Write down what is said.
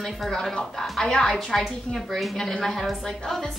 I forgot about that. I tried taking a break, and in my head I was like, oh, this